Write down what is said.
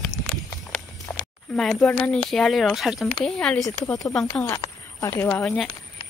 Mai bornani se ali rok sar tongkhe ali se thupa thupang thangkha watwi wawi.